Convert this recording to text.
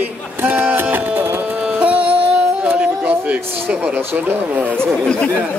Ja, liebe Gothics, so war das schon damals.